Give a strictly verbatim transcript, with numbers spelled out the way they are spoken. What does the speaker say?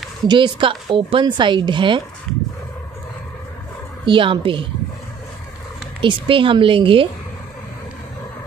जो इसका open side है यहाँ पे, इस पे हम लेंगे।